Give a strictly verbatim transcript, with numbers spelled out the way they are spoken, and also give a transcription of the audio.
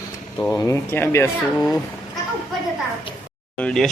તો હું ક્યાં બેસું? ઉપર જતા. વિડીયો.